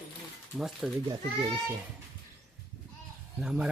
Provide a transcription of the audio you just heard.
મસ્ત જગ્યા થઈ ગઈ છે. ને અમારા.